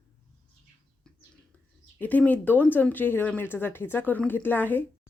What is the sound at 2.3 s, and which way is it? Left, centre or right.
A woman's voice, left.